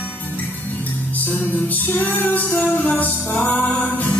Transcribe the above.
Sending chills down my spine.